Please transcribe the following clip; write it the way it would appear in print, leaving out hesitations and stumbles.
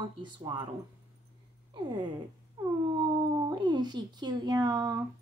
Monkey swaddle. Hey. Oh, isn't she cute, y'all?